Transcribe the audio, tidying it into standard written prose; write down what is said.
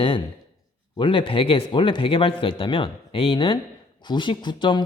원래 100의 밝기가 있다면 A는 99.